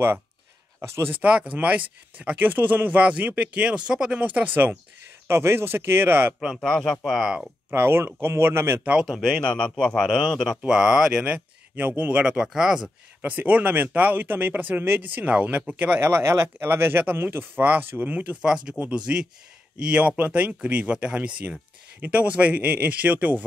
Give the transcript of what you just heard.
As suas estacas, mas aqui eu estou usando um vasinho pequeno só para demonstração. Talvez você queira plantar já como ornamental também na tua varanda, na tua área, né? Em algum lugar da tua casa, para ser ornamental e também para ser medicinal, né? Porque ela vegeta muito fácil, é muito fácil de conduzir e é uma planta incrível, a terramicina. Então você vai encher o teu